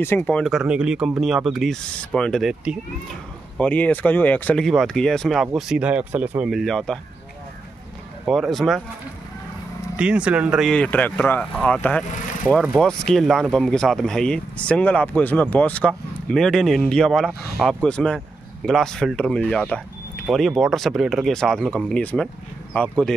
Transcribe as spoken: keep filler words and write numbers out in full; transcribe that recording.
Greasing point करने के लिए कंपनी यहाँ पे ग्रीस पॉइंट देती है। और ये इसका जो एक्सल की बात की जाए, इसमें आपको सीधा एक्सल इसमें मिल जाता है। और इसमें तीन सिलेंडर ये ट्रैक्टर आता है और बॉस के लान पंप के साथ में है ये। सिंगल आपको इसमें बॉस का मेड इन इंडिया वाला आपको इसमें ग्लास फिल्टर मिल जाता है। और ये वाटर सेपरेटर के साथ में कंपनी इसमें आपको दे।